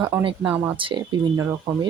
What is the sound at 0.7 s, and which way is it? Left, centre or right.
Speech, centre.